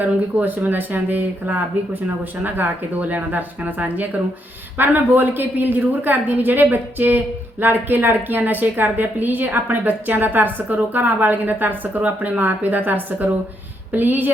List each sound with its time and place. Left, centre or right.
0.0 s a woman's voice: right